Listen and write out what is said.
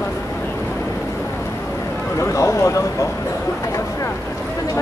여기 나오고 하지 않을까?